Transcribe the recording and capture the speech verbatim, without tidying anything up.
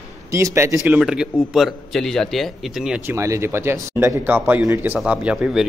तीस पैंतीस किलोमीटर के ऊपर चली जाती है, इतनी अच्छी माइलेज दे पाती है। होंडा के कापा यूनिट के साथ आप यहाँ पे।